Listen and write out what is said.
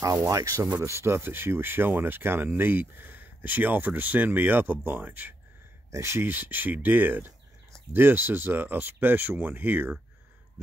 I like some of the stuff that she was showing. That's kind of neat. And she offered to send me up a bunch, and she did. This is a special one here.